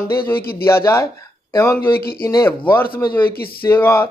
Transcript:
जो है कि दिया जाए एवं जो है कि इन्हें वर्ष में जो है कि सेवा।